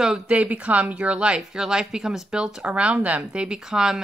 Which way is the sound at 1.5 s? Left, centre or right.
Centre.